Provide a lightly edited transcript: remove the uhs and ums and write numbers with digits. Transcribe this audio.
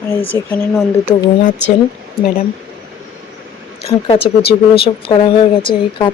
আর এই যেখানে নন্দু তো ঘুমাচ্ছেন ম্যাডাম। আর কাচাকুচিগুলো সব করা হয়ে গেছে। এই।